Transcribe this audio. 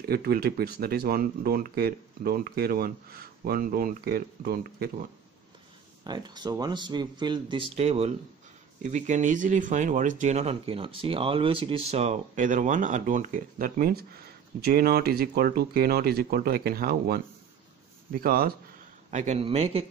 It will repeat. That is 1 don't care, don't care 1, 1 don't care, don't care 1. Right. So once we fill this table, we can easily find what is J0 and K0. See, always it is either 1 or don't care. That means J0 is equal to K0 is equal to, I can have 1, because I can make a